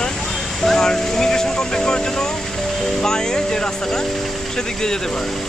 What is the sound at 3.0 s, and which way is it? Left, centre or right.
Speech, centre.